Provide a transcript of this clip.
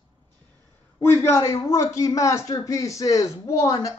We've got a Rookie Masterpieces 1